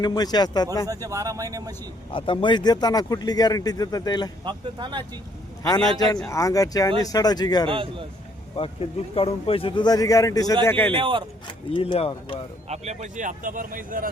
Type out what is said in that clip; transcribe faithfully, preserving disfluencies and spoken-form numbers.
म्हशी असतात ना? वर्षाचे बारा महिने म्हशी. आता म्हैस देताना कुठली गॅरंटी देतात त्याला? फक्त थानाची. थानाच्या, अंगाची आणि सडाची गॅरंटी. बस, बस. बाकी दूध काढून पैसे, दुधाची गॅरंटी सध्या काय नाही? इल्यावर. इल्यावर, बरं. आपल्या पैसे हप्ताभर म्हैस जर.